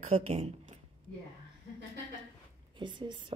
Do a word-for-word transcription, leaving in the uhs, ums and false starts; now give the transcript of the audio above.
Cooking. Yeah. This is so